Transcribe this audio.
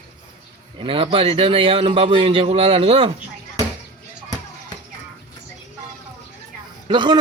Ina nga pa, di daw na ihaw ng baboy yung diyang kulalan ko. Lako.